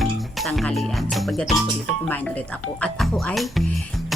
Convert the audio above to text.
Tanghalian. So pagdating ko dito, kumain ulit ako. At ako ay